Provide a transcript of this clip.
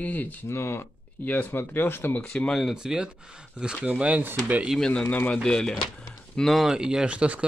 Но я смотрел, что максимальный цвет раскрывает себя именно на модели. Но я что сказал?